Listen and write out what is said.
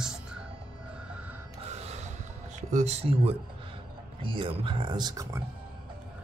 So let's see what BM has. Come on.